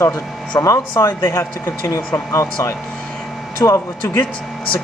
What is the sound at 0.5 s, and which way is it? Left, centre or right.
Speech, left.